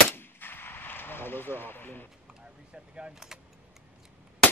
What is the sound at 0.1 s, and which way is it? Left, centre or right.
Gunshot, left.